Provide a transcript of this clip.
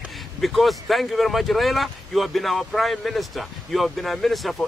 Because thank you very much, Raila, you have been our prime minister. You have been a minister for